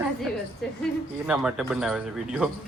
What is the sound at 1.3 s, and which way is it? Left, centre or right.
Speech, centre.